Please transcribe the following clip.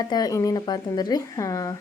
ಮತ್ತು ಇನ್ನೇನಪ್ಪ ಅಂತಂದ್ರೆ ರೀ.